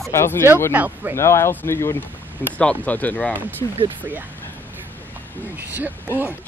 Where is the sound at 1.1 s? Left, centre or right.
Left.